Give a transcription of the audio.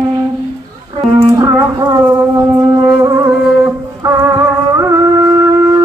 พระองค์